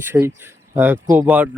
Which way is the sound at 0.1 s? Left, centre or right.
Centre.